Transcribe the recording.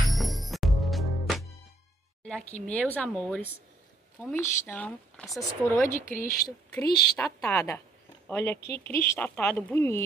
Olha aqui, meus amores, como estão essas coroas de Cristo cristatada. Olha aqui, cristatado bonito.